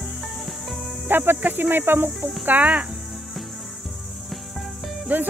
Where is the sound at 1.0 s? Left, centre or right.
Right.